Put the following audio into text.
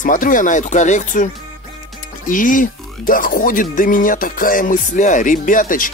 Смотрю я на эту коллекцию, и доходит до меня такая мысля. Ребяточки,